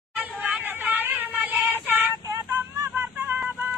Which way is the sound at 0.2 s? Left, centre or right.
Right.